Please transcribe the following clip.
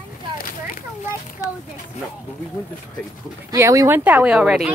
Darker, so let's go this way. No, but we went this way. Yeah, we went that way already.